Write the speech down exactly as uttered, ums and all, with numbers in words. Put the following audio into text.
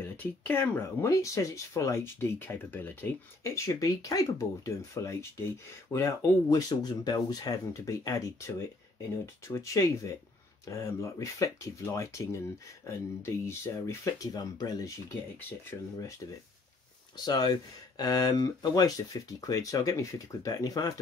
Camera. And when it says it's full H D capability, it should be capable of doing full H D without all whistles and bells having to be added to it in order to achieve it. Um, like reflective lighting and, and these uh, reflective umbrellas you get, et cetera, and the rest of it. So um, a waste of fifty quid. So I'll get me fifty quid back, and if I have to